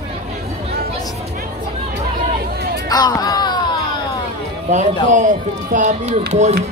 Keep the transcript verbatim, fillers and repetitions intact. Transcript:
Ah. Final call, fifty-five meters, boys.